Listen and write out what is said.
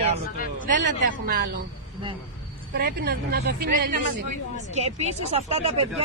Δεν αντέχουμε άλλο. Ναι. Πρέπει να δοθεί μια λύση. Και επίσης αυτά τα παιδιά.